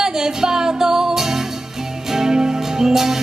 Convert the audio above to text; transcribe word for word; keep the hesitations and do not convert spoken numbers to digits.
Ne vado. Non.